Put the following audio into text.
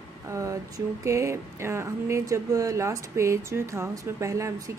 चूँकि हमने जब लास्ट पेज था उसमें पहला MCQ।